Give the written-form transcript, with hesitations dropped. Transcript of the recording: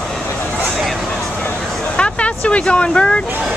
How fast are we going, Bird?